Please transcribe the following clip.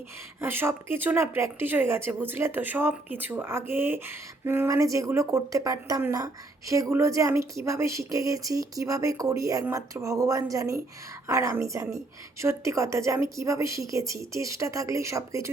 সব কিছু না প্র্যাকটিস হয়ে গেছে, বুঝলে তো? সব কিছু আগে মানে যেগুলো করতে পারতাম না, সেগুলো যে আমি কীভাবে শিখে গেছি, কীভাবে করি, একমাত্র ভগবান জানি আর আমি জানি। সত্যি কথা যে আমি কীভাবে শিখেছি। চেষ্টা থাকলেই সব কিছু।